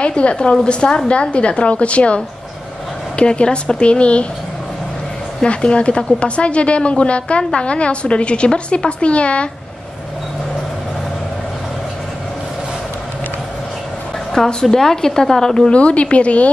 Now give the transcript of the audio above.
Tidak terlalu besar dan tidak terlalu kecil. Kira-kira seperti ini. Nah, tinggal kita kupas saja deh menggunakan tangan yang sudah dicuci bersih pastinya. Kalau sudah, kita taruh dulu di piring.